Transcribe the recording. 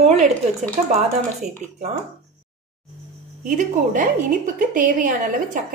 தோல் எடுத்து வச்சிருக்க பாதாமை சேர்த்திக்கலாம். இது கூட இனிப்புக்கு தேவையான அளவு சர்க்கரை.